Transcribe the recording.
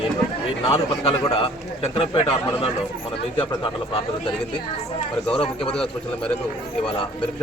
ఈ 4 పథకాలు కూడా శంకరంపేట మండలంలో మన మీర్జాపురం తాండలో ప్రారంభించడం జరిగింది. మరి గౌరవ ముఖ్యమంత్రి గారి సూచనల మేరకు ఇవాళ బెనిఫిషియరీ.